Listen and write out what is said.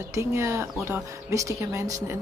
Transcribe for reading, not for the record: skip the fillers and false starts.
Dinge oder wichtige Menschen in